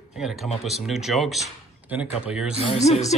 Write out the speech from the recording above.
I gotta come up with some new jokes. It's been a couple years and I say the same.